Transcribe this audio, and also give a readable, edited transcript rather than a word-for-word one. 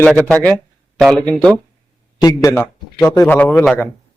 লাগে থাকে তাহলে কিন্তু টিকবে না, যতই ভালোভাবে লাগান।